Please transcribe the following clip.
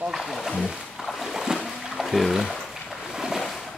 TV.